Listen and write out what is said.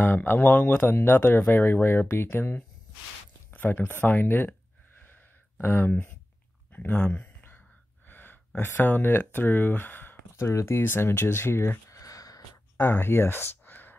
Along with another very rare beacon, if I can find it. I found it through these images here. Ah, yes.